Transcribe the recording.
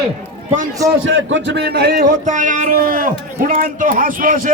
पंखों से कुछ भी नहीं होता यारो, उड़ान तो हौसलों से.